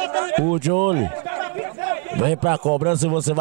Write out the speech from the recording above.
O Johnny vem pra cobrança e você vai.